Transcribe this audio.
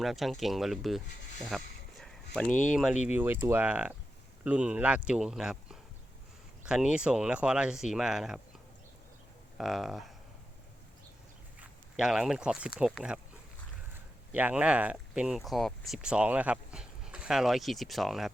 นะครับช่างเก่งบรบือนะครับ วันนี้มารีวิวไอตัว รุ่นลากจูงนะครับ คันนี้ส่งนครราชสีมานะครับ ยางหลังเป็นขอบ 16 นะครับ ยางหน้าเป็นขอบ 12 นะครับ 500-12 นะครับ